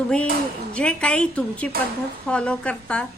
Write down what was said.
तुम्ही जे काही तुमची पद्धत फॉलो करता.